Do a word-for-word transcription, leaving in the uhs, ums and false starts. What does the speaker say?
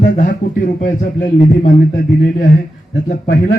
दहा कोटी रुपयाचा आपल्याला निधी मान्यता दिलेली आहे. त्यातला पहिला.